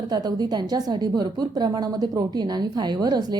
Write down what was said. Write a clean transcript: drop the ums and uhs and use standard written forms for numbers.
करतात अगदी त्यांच्यासाठी भरपूर प्रमाणामध्ये प्रोटीन आणि फायबर असलेले.